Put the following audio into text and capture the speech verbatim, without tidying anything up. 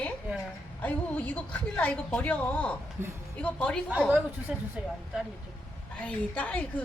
예. 아이고, 이거 큰일 나. 이거 버려. 이거 버리고. 아이고 아이고 주세요 주세요. 아니 딸이 좀. 아이, 딸 그.